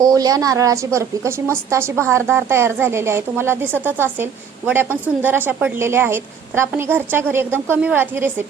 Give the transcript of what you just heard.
ओल्या नारळाची बर्फी कशी मस्त अशी बहारदार तयार झालेली आहे, तुम्हाला दिसतच असेल. वड्या पण सुंदर अशा पडलेल्या आहेत. तर आपण घरच्या घरी एकदम कमी वेळात ही रेसिपी.